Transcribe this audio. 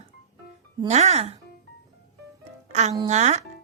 Nga. Anga.